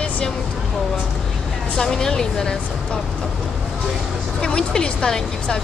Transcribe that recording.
Energia muito boa. Eu sou uma menina linda, né? Eu sou top, top, top. Fiquei muito feliz de estar na equipe, sabe?